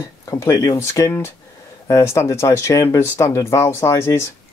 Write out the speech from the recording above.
Completely unskimmed, standard size chambers, standard valve sizes.